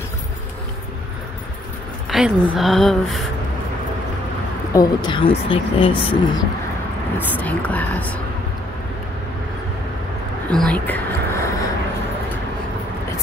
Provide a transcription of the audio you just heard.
I love old towns like this and with stained glass. And like, it's